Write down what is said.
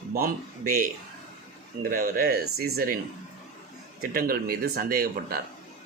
பாம்பேங்கிறவர் சீசரின் திட்டங்கள் மீது சந்தேகப்பட்டார்.